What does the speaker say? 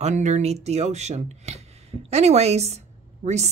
Underneath the ocean. Anyways,